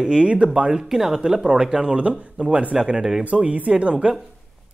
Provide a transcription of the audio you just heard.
ഏത് ബൾക്കിനകത്തുള്ള പ്രോഡക്റ്റ് ആണെന്നുള്ളതും നമുക്ക് മനസ്സിലാക്കാനായിട്ട് കഴിയും. സോ ഈസി ആയിട്ട് നമുക്ക്